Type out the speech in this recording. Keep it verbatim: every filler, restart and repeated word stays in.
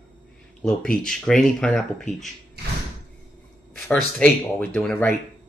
Little peach. Grainy pineapple peach. First date, always doing it right.